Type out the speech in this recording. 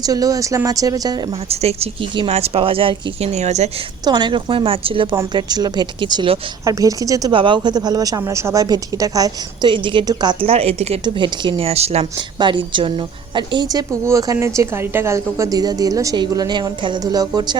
চলেও আসলাম মাছের বাজারে। মাছ দেখছি কী কী মাছ পাওয়া যায় আর কী কী নেওয়া যায়। তো অনেক রকমের মাছ ছিল, পমফ্রেট ছিল, ভেটকি ছিল। আর ভেটকি যেহেতু বাবাও খেতে ভালোবাসে, আমরা সবাই ভেটকিটা খাই। তো এদিকে একটু কাতলা আর এদিকে একটু ভেটকি নিয়ে আসলাম বাড়ির জন্য। আর এই যে পুকু ওখানে যে গাড়িটা কালকে ওকে দিদা দিল, সেইগুলো নিয়ে এখন খেলাধুলাও করছে।